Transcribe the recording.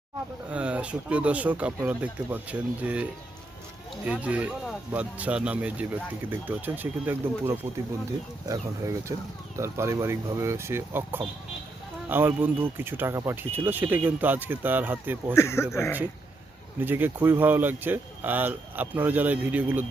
সুপ্রিয় দর্শক, আপনারা দেখতে পাচ্ছেন যে এই যে বাদশাহ নামে যে ব্যক্তিকে দেখতে পাচ্ছেন, সে কিন্তু একদম পুরো প্রতিবন্ধী এখন হয়ে গেছেন। তার পারিবারিকভাবে সে অক্ষম। আমার বন্ধু কিছু টাকা পাঠিয়েছিল, সেটা কিন্তু আজকে তার হাতে পৌঁছে দিতে পারছি। নিজেকে খুবই ভালো লাগছে। আর আপনারা যারা এই ভিডিওগুলো